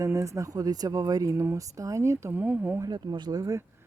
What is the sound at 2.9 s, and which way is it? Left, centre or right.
Speech, right.